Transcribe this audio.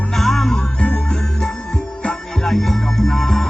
น้ำคู่ขึ้น ก็มีไหลดอกนา